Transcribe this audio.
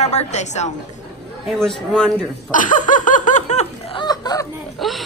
Our birthday song. It was wonderful.